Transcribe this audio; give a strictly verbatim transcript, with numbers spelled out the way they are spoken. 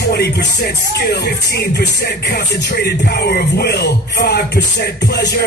twenty percent skill, fifteen percent concentrated power of will, five percent pleasure.